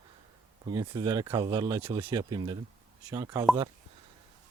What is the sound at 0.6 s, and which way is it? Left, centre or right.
Speech, centre.